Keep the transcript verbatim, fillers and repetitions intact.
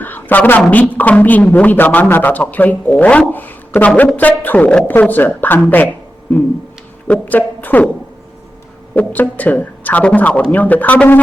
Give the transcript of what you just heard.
자, 그 다음 meet, convene, 모이다, 만나다 적혀 있고, 그 다음 object to, oppose, 반대. 음, object to, object 자동사거든요. 근데 타동사.